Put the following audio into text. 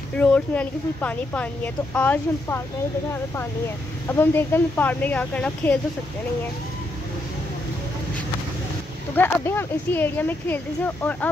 Road में यानी कि फुल पानी पानी है। तो आज हम पार्क में देखा यहाँ पे पानी है। अब हम देखते हैं हमें पार्क में क्या करना, अब खेल तो सकते नहीं है। तो अभी हम इसी एरिया में खेलते थे और अब।